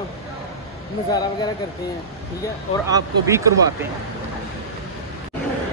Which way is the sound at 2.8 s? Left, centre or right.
Centre.